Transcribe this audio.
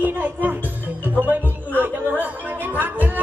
หน่อยจ้ะ ทำไมมึงเอื่อยจังอะฮะ ทำไมไม่ทักกันล่ะ